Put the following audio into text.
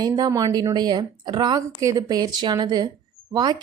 5ஆம் ஆண்டினுடைய ராகு கேது பெயர்ச்சியானது.